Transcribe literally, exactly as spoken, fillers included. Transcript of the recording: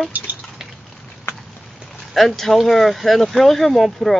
And tell her, and apparently her mom put her